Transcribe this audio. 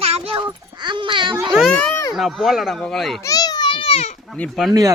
நான் போடலடா கோகலை, நீ பண்ணியா?